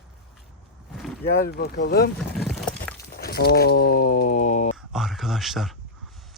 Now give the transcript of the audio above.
Gel bakalım. Oo. Arkadaşlar.